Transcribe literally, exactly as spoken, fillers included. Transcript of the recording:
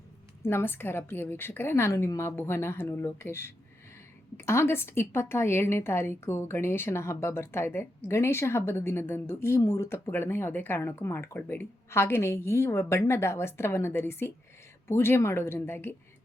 ನಮಸ್ಕಾರ ಪ್ರಿಯ ವೀಕ್ಷಕರೇ, ನಾನು ನಿಮ್ಮ ಭುವನ ಹನು ಲೋಕೇಶ್. ಆಗಸ್ಟ್ ಇಪ್ಪತ್ತ ಏಳನೇ ತಾರೀಕು ಗಣೇಶನ ಹಬ್ಬ ಬರ್ತಾ ಇದೆ. ಗಣೇಶ ಹಬ್ಬದ ದಿನದಂದು ಈ ಮೂರು ತಪ್ಪುಗಳನ್ನು ಯಾವುದೇ ಕಾರಣಕ್ಕೂ ಮಾಡ್ಕೊಳ್ಬೇಡಿ. ಹಾಗೆಯೇ ಈ ಬಣ್ಣದ ವಸ್ತ್ರವನ್ನು ಧರಿಸಿ ಪೂಜೆ ಮಾಡೋದ್ರಿಂದಾಗಿ.